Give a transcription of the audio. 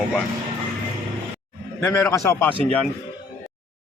Na meron ka sa opasin dyan?